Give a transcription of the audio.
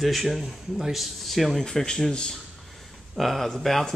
Addition, nice ceiling fixtures. The bathroom.